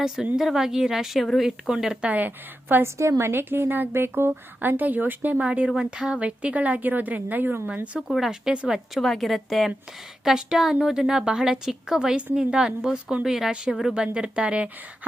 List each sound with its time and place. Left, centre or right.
0.3 s a woman's voice: centre
2.0 s a woman's voice: right
2.8 s a woman's voice: right
7.9 s a woman's voice: centre
9.0 s a woman's voice: centre